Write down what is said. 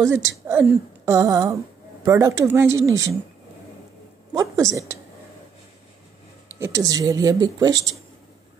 Was it a product of imagination? What was it? It is really a big question.